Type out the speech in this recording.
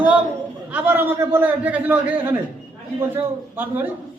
ও আবার আমাকে বলে ডেকেছিল এখানে, কি বলছে বাড়ি।